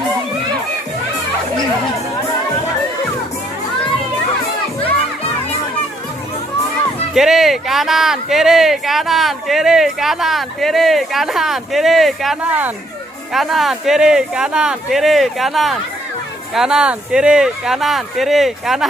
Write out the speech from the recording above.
Kiri, kanan, kiri, kanan, kiri, kanan, kiri, kanan, kiri, kanan. Kanan, kiri, kanan, kiri, kanan. Kanan, kiri, kanan, kiri, kanan.